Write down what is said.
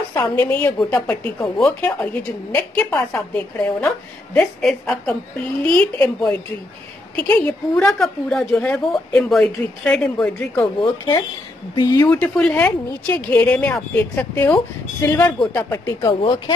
सामने में ये गोटा पट्टी का वर्क है और ये जो नेक के पास आप देख रहे हो ना, this is a complete embroidery, ठीक है। ये पूरा का पूरा जो है वो embroidery, thread embroidery का वर्क है, ब्यूटीफुल है। नीचे घेरे में आप देख सकते हो सिल्वर गोटा पट्टी का वर्क है।